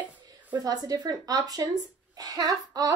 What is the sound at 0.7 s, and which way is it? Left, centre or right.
A woman's voice, right.